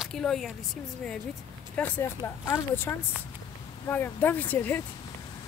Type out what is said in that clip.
კილოიანი სიმძიმეებით. ფეხზე ახლა არ მოჩანს, მაგრამ დამიჯერეთ.